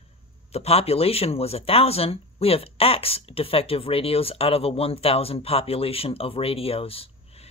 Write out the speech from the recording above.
The population was 1,000. We have X defective radios out of a 1,000 population of radios.